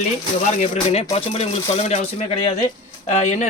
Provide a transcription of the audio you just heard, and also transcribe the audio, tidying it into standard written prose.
இங்கே பாருங்க எப்படி இருக்குன்னு. போச்சம்பள்ளி உங்களுக்கு சொல்ல வேண்டிய அவசியமே கிடையாது. என்ன.